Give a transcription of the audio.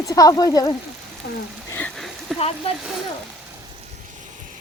চাপ হয়ে যাবে। শাক বাজছে না।